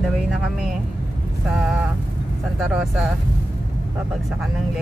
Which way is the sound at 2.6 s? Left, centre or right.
Centre.